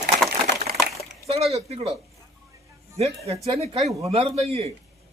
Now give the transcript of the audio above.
सगळं तिकडं. हे याच्याने काही होणार नाहीये.